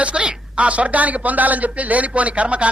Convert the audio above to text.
చేసుకుని ఆ స్వర్గానికి పొందాలని చెప్పి లేనిపోని కర్మకాండ.